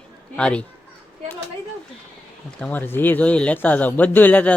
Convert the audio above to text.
હારી. તમારે જે જોઈ લેતા જાઓ, બધું લેતા.